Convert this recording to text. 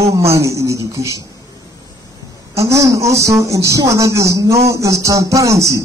Money in education. And then also ensure that there's transparency.